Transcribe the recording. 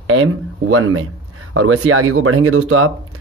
M1 में। और वैसे ही आगे को बढ़ेंगे दोस्तों आप।